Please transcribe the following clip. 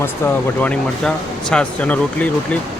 મસ્ત વઢવાણી મરચાં, છાશ છે અને રોટલી. રોટલી.